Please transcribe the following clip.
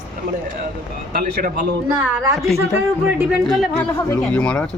মানে তাহলে সেটা ভালো হতো। না, রাজ্য সরকারের উপরে ডিপেন্ড করলে ভালো হবে কেন? ইয়ে মারা আছে।